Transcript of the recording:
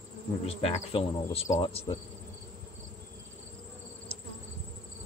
We're just backfilling all the spots that.